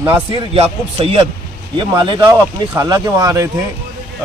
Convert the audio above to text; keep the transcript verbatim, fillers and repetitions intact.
नासिर याकूब सैयद ये मालेगांव अपनी खाला के वहाँ आ रहे थे।